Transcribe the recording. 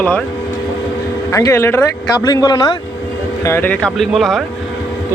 হয়। আঙ্কেল, এটারে কাপলিং বলে না? হ্যাঁ, এটাকে কাপলিং বলা হয়। তো।